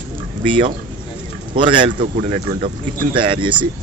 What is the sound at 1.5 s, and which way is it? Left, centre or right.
Speech, right.